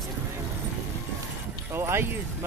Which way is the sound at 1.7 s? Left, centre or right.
Right.